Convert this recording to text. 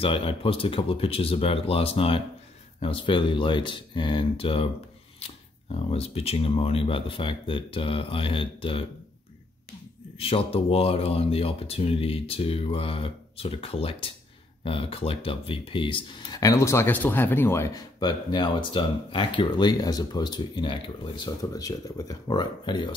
I posted a couple of pictures about it last night. I was fairly late and I was bitching and moaning about the fact that I had shot the wad on the opportunity to sort of collect up VPs. And it looks like I still have anyway, but now it's done accurately as opposed to inaccurately. So I thought I'd share that with you. All right, adios.